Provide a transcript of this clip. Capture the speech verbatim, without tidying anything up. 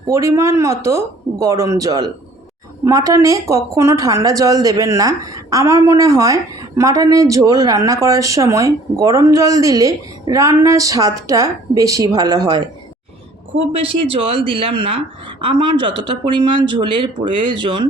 পরিমাণ মতো গরম জল। মাটনে কখনো ঠান্ডা জল দেবেন না। আমার মনে হয় মাটনের ঝোল রান্না করার সময় গরম জল দিলে রান্নার স্বাদটা বেশি ভালো হয়। খুব বেশি জল দিলাম না, আমার যতটা পরিমাণ ঝোলের প্রয়োজন।